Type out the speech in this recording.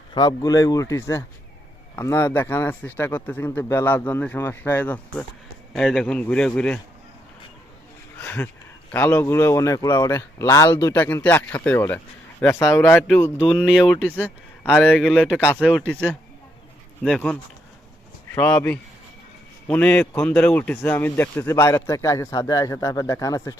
সবগুলোই উল্টিছে। আপনারা দেখানোর চেষ্টা করতেছি, কিন্তু বেলার জন্য সমস্যা হয়ে যাচ্ছে। এই দেখুন ঘুরে ঘুরে কালোগুলো অনেক ওড়ে, লাল দুইটা কিন্তু একসাথে ওড়ে। রেসা ওরা একটু দূর নিয়ে উঠেছে, আর এগুলো একটু কাছে উঠেছে। দেখুন সবই অনেকক্ষণ ধরে উঠেছে। আমি দেখতেছি বাইরের থেকে এসে ছাদে এসে তারপর দেখানোর চেষ্টা।